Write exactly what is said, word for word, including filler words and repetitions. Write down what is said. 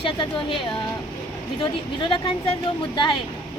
पक्षाचा जो हे अ, विरोधी विरोधकांचा जो मुद्दा आहे.